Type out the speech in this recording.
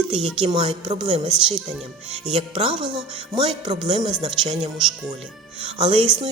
Діти, які мають проблеми з читанням, як правило, мають проблеми з навчанням у школі. Але існує